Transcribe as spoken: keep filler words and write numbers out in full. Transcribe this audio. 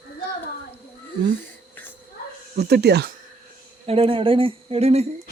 ഉം. മുത്തിട്ടിയാ? എവിടെയാണ് എവിടെയാണ് എവിടെയാണ്?